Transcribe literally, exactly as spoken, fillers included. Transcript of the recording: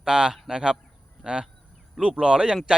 ตานะครับนะ รูปหล่อและยังใจ